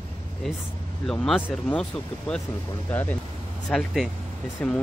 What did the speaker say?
Es lo más hermoso que puedes encontrar. Salte ese mundo.